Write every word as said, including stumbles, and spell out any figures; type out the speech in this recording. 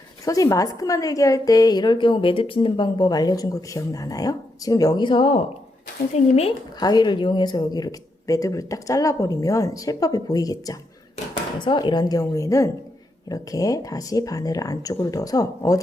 선생님 마스크 만들기 할 때 이럴 경우 매듭 짓는 방법 알려준 거 기억나나요? 지금 여기서 선생님이 가위를 이용해서 여기 이렇게 매듭을 딱 잘라버리면 실밥이 보이겠죠? 그래서 이런 경우에는 이렇게 다시 바늘을 안쪽으로 넣어서 어디